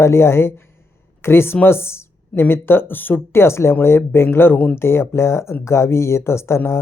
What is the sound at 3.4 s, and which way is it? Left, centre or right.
Speech, left.